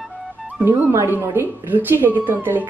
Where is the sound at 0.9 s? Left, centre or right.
Right.